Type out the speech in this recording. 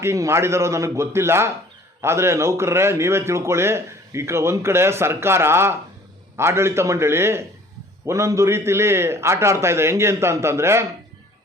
ಹಿಂಗೆ ಮಾಡಿದಾರೋ ನನಗೆ ಗೊತ್ತಿಲ್ಲ. ಆದರೆ ನೌಕರರೇ, ನೀವೇ ತಿಳ್ಕೊಳ್ಳಿ. ಈ ಒಂದು ಕಡೆ ಸರ್ಕಾರ, ಆಡಳಿತ ಮಂಡಳಿ ಒಂದೊಂದು ರೀತಿಲಿ ಆಟ ಆಡ್ತಾ ಇದೆ. ಹೆಂಗೆ ಅಂತ ಅಂತಂದರೆ.